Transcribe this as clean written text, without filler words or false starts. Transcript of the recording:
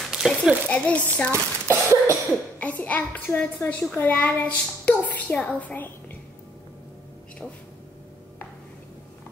Het is zacht. Er zit eigenlijk een soort van chocolade stofje overheen. Stof.